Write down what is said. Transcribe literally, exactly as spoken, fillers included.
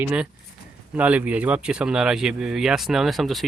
No ale widać, łapcie są na razie jasne, one są dosyć.